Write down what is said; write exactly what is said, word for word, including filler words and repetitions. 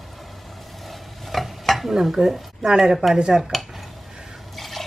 ഇനി നമുക്ക് നാളികേരപ്പാൽ ചേർക്കാം.